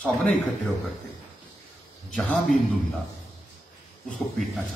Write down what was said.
सबने इकट्ठे होकर के जहां भी हिंदू मिला उसको पीटना।